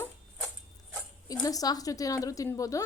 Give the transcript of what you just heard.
ಇದನ್ನ ಸಾಸ್ ಜೊತೆ ಏನಾದರೂ ತಿನ್ಬೋದು.